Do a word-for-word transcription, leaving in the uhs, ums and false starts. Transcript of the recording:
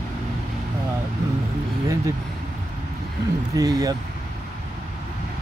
Uh, then the, the uh,